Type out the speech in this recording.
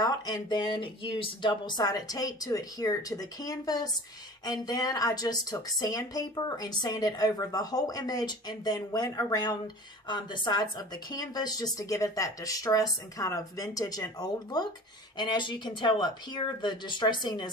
And then used double-sided tape to adhere it to the canvas. And then I just took sandpaper and sanded over the whole image and then went around the sides of the canvas just to give it that distress and kind of vintage and old look. And as you can tell up here, the distressing is